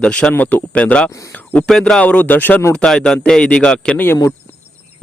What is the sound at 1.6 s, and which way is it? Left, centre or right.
Speech, centre.